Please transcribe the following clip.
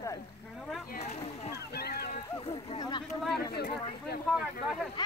Turn around. Up to the ladder, sweetheart. Swim hard. Go ahead.